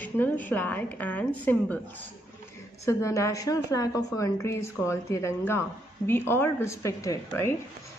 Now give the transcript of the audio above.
National flag and symbols. So the national flag of a country is called Tiranga. We all respect it, right?